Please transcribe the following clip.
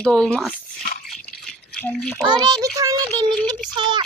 Dolmaz. Oraya bir tane demirli bir şey.